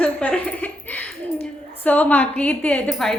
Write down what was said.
Super. So మా కీర్తి అయితే 5.